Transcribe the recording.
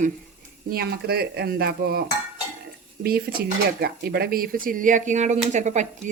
ഇനി നമുക്കിത് എന്താ ഇപ്പോൾ ബീഫ് ചില്ലി വെക്കുക. ഇവിടെ ബീഫ് ചില്ലി ആക്കിങ്ങാണ്ടൊന്നും ചിലപ്പോൾ പറ്റി.